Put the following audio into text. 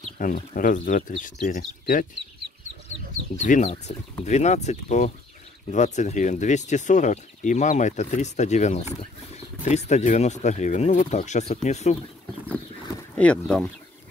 А ну, раз, два, три, четыре, пять. 12. 12 по 20 гривен. 240, и мама это 390. 390 гривен. Ну вот так, сейчас отнесу и отдам.